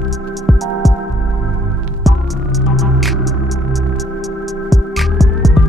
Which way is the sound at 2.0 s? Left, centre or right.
Centre.